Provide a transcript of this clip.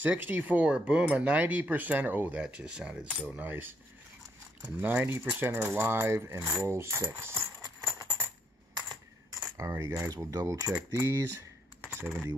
64, boom, a 90%. Oh, that just sounded so nice. A 90% live and roll 6. Alrighty, guys, we'll double check these. 71.